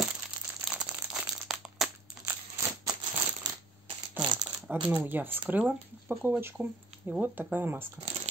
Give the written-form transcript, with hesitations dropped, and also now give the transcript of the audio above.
Так, одну я вскрыла упаковочку. И вот такая маска.